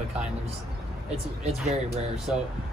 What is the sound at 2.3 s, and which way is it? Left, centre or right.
Speech, centre.